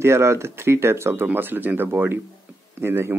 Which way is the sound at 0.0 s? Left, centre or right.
Right.